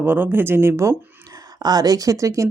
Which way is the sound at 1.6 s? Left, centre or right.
Right.